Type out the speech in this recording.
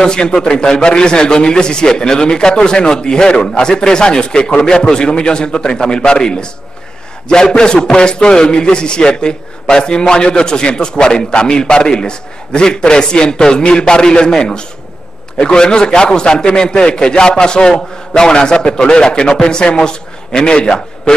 1.130.000 barriles en el 2017. En el 2014 nos dijeron, hace 3 años, que Colombia iba a producir 1.130.000 barriles. Ya el presupuesto de 2017 para este mismo año es de 840.000 barriles, es decir, 300.000 barriles menos. El gobierno se queja constantemente de que ya pasó la bonanza petrolera, que no pensemos en ella. Pero